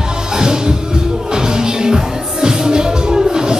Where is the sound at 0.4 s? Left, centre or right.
Centre.